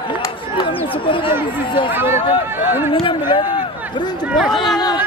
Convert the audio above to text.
Anisi bor ekan, litsenziyasi bor ekan. Uni men ham biladim. Birinchi.